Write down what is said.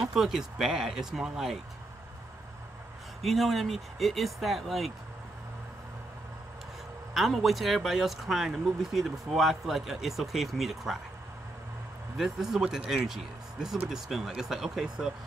Don't feel like it's bad. It's more like, you know what I mean? It's that, like, I'm gonna wait till everybody else crying in the movie theater before I feel like it's okay for me to cry. This is what this energy is. This is what this feeling like. It's like, okay, so